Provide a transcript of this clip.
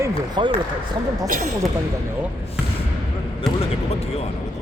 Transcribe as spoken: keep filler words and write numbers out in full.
저 화요일에 삼성 다섯 번 꽂았다니까요. 내 원래 내 거밖에 기억 안 하거든.